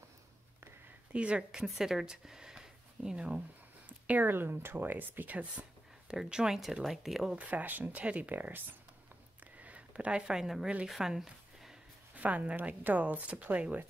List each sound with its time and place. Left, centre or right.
1.1 s speech: right
4.1 s speech: right
6.0 s speech: centre
7.3 s speech: right
9.6 s a sound: right
10.4 s speech: centre
12.2 s speech: right